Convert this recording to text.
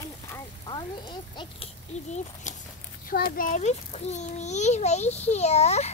And on is like eating strawberry kiwi right here.